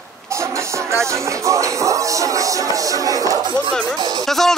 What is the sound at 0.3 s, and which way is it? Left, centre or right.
Music, right.